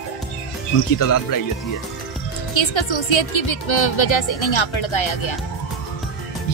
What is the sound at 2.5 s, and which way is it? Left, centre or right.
A woman's voice, left.